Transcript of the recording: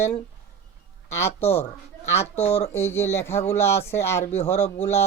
আতর, আতর এই যে লেখাগুলো আছে, আরবি হরফগুলা।